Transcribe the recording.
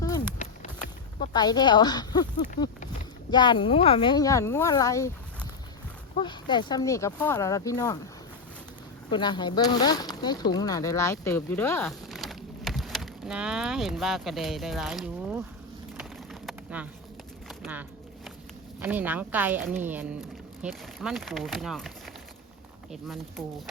ขึ้น บ่ไปแล้ว ย่านงัวแม่ ย่านงัวไล่ โอ้ย ได้ส่ำนี้ก็พอแล้วล่ะพี่น้อง คุณน่ะ ให้เบิ่งเด้อ ในถุงน่ะได้หลายเติบอยู่เด้อ นะ เห็นว่าก็ได้หลายอยู่ นะ นะ อันนี้หนังไก่ อันนี้อันเห็ดมันปูพี่น้อง เห็ดมันปู